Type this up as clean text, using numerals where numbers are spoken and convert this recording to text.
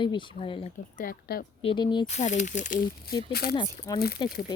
বেশি ভালো লাগে। তো একটা পেড়ে নিয়েছি। আর এই যে এই পেঁপেটা না অনেকটা ছোটো।